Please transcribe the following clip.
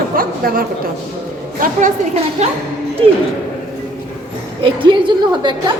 Cock ব্যবহার করতে হবে। তারপর আছে এখানে একটা টি, এই টি এর জন্য হবে একটা।